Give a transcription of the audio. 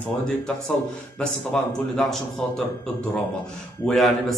الهفوات دي بتحصل، بس طبعا كل ده عشان خاطر الدراما. ويعني بس.